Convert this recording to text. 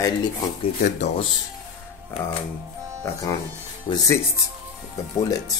Highly concreted doors that can resist the bullet.